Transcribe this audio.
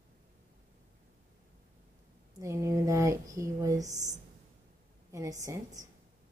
They knew that he was innocent.